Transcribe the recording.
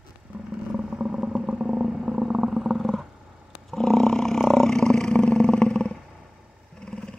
(no speech)